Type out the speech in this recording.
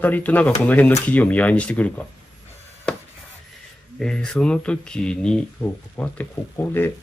たりとなんかこの辺の切りを見合いにしてくるか。その時に、そうか、こうやってここで。